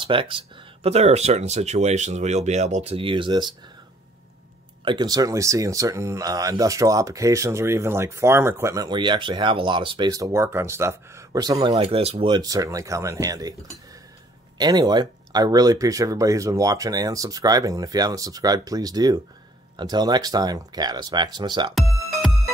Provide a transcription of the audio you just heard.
Aspects, but there are certain situations where you'll be able to use this. I can certainly see in certain industrial applications or even like farm equipment where you actually have a lot of space to work on stuff, where something like this would certainly come in handy. Anyway, I really appreciate everybody who's been watching and subscribing, and if you haven't subscribed, please do. Until next time, Catus Maximus out.